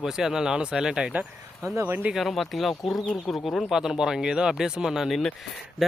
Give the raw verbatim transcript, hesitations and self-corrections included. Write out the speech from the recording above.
போச்சு. அதனால் நானும் சைலண்ட் ஆகிட்டேன். அந்த வண்டிக்காரன் பார்த்தீங்களா, குரு குரு குரு குருன்னு பார்த்துன்னு போகிறான். இங்கே ஏதோ அப்படியே சும்மா நான் நின்று.